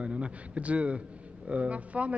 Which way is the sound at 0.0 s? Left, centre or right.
Right.